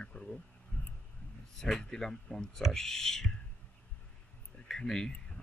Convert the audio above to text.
করব। সাইজ দিলাম 50। এখানে।